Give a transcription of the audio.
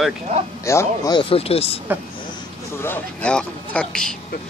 Ja, nå er jo fullt hus. Så bra. Ja, takk.